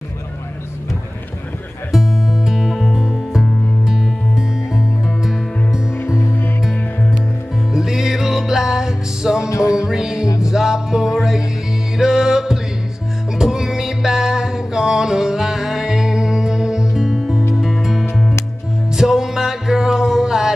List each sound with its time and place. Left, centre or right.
1.9 s music: centre
6.0 s music: left
7.7 s music: centre